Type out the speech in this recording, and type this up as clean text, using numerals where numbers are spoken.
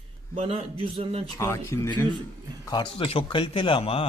Bana cüzdanından çıkardı. Hakimlerin 200 kartı da çok kaliteli ama ha.